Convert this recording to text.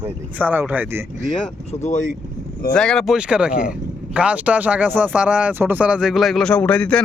চারা উঠাই দিয়ে দিয়ে শুধু ওই জায়গাটা পরিষ্কার রাখি, ঘাস টাস আগাছা চারা ছোট চারা যেগুলো এগুলো সব উঠাই দিতেন।